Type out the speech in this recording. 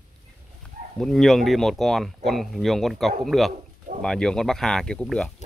Muốn nhường đi một con nhường con cọc cũng được, mà nhường con Bắc Hà kia cũng được.